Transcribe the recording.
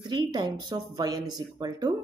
3 times of yn is equal to.